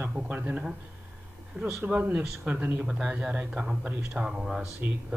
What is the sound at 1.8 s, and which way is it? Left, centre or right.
Speech, right.